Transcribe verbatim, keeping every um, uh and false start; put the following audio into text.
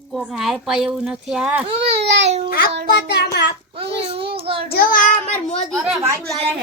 કોક આપ્યા એવું નથી આ. આપા તો આમાં જો આ અમાર મોદી.